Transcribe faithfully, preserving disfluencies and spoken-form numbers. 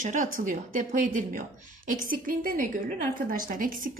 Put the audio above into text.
Dışarı atılıyor. Depo edilmiyor. Eksikliğinde ne görülür arkadaşlar? Eksikliğinde